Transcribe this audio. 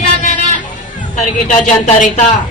Targita Jantarita.